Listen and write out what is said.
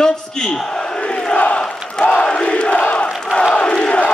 Malinowski.